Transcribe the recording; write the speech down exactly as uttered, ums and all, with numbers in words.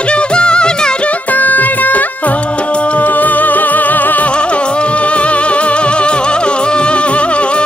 Owner కాడా. ఓ.